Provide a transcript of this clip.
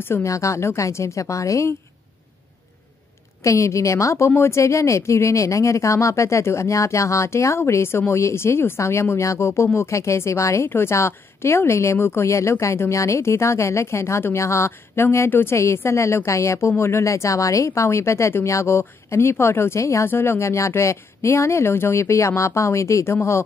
စုများက လုပ်ကိုင်ခြင်းဖြစ်ပါတယ်။ ကရင်ပြည်နယ်မှာ ပုံမကျေပြန့်တဲ့ ပြည်တွင်းနဲ့နိုင်ငံတကာမှပတ်သက်သူအများအပြားဟာ တရားဥပဒေစိုးမိုးရေးအရေးယူဆောင်ရွက်မှုများကို ပိုမိုခက်ခဲစေပါတယ်။ ထို့ကြောင့် တရုတ်လိမ်လည်မှုကွန်ရက်လုပ်ကိုင်သူများနဲ့ ဒေသခံလက်ခံထားသူများဟာ လုပ်ငန်းတိုးချဲ့ရေးဆက်လက်လုပ်ကိုင်ရန် ပိုမိုလွတ်လပ်ကြပါတယ်။ ပါဝင်ပတ်သက်သူများကို အမည်ဖော်ထုတ်ခြင်း၊ ရာဇဝတ်လုပ်ငန်းများအတွက် နေရာနဲ့လုံခြုံရေးပေးရမှာပါဝင်သည့် သို့မဟုတ်